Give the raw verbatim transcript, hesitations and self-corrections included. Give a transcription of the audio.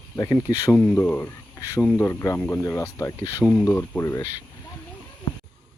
দেখেন কি সুন্দর, কি সুন্দর গ্রামগঞ্জের রাস্তা, কি সুন্দর পরিবেশ।